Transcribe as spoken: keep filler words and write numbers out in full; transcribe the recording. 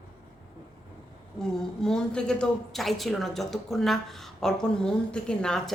মন থেকে তো চাইছিল না, যতক্ষণ না অর্পণ মন থেকে না।